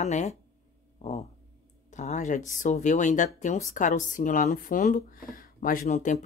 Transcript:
Né? Ó, tá? Já dissolveu, ainda tem uns carocinhos lá no fundo, mas não tem.